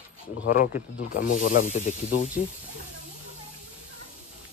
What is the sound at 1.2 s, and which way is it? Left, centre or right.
Snake, left.